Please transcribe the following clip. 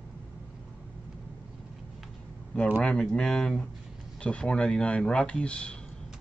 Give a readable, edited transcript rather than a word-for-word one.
Got Ryan McMahon to 499 Rockies.